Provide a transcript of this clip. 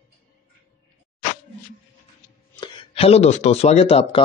Hello दोस्तों, स्वागत है आपका।